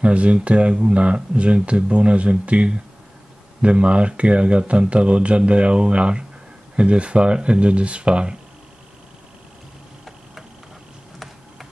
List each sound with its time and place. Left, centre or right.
0.0 s speech: right